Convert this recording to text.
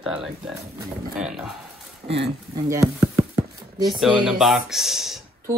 That like that. Ayan o. Ayan, nandyan. This Still in the box.